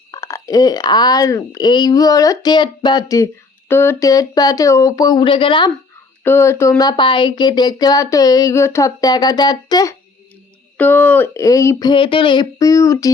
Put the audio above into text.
আর এইগুলো হলো তেজপাতি। তো তেজপাতের ওপর উঠে গেলাম। তো তোমরা পাইকে দেখতে পাচ্ছ, এইগুলো সব দেখা যাচ্ছে। তো এই ভেতরে বিউটি।